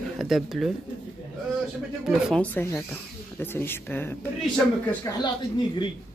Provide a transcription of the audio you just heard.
هذا bleu، bleu foncé، هذا ثاني شباب. الريشة ما كاش كحلة، عطيتني gris.